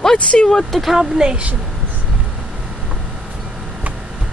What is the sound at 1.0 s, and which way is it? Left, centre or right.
Speech, centre.